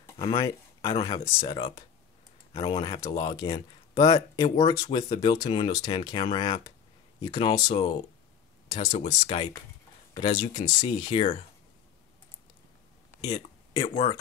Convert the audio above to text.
I don't have it set up. I don't want to have to log in, but it works with the built-in Windows 10 camera app. You can also test it with Skype, but as you can see here, it works.